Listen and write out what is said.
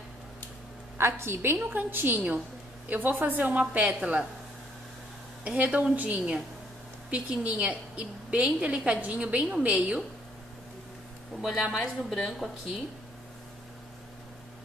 Aqui, bem no cantinho, eu vou fazer uma pétala redondinha, pequenininha e bem delicadinho, bem no meio. Vou molhar mais no branco aqui.